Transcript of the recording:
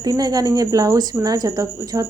ᱛᱤᱱᱟᱹᱜ ᱜᱟᱱ ᱤᱧᱟᱹᱜ ᱵᱞᱟᱣᱩᱡᱽ ᱢᱮᱱᱟᱜᱼᱟ, ᱡᱷᱚᱛᱚ